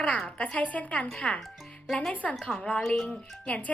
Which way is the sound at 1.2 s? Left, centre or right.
Centre.